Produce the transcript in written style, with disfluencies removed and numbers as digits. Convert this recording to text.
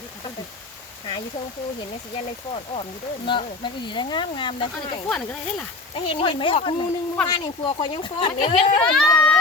หาอยู่เทิงภูเห็นในสิยันในฟ้อนอ้อมอยู่เด้อ เนาะมันอีหลีได้งามงามเลย อันนี้ก็ฟ้อนก็ได้เลยล่ะ แต่เห็นเห็ดปวกงูนึงเมื่อวานนี่ผัวคอยยังฟ้อนเด้อพี่น้องเ